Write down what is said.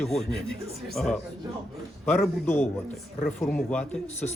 Сьогодні перебудовувати, реформувати систему.